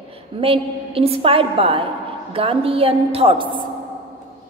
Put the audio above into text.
Inspired by Gandhian thoughts.